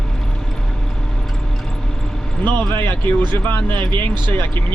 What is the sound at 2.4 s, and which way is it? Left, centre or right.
Speech, left.